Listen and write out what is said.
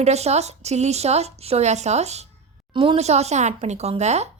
Sauce, chilli sauce, soya sauce 3 சாஸும் add பண்ணிக்கோங்க.